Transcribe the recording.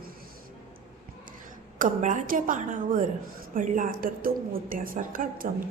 कमळाच्या पानावर पडला तर तो मोत्यासारखा.